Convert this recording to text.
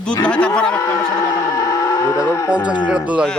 দুধ না হয় তারপর আমার সাথে কথা বলবো। দুইটা করে 50 লিটার দুধ আসবে।